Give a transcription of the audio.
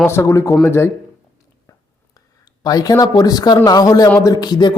সমস্যাগুলি কমে যায়। পায়খানা পরিষ্কার না হলে আমাদের খিদে।